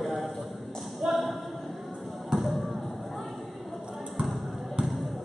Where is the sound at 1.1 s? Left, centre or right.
Centre.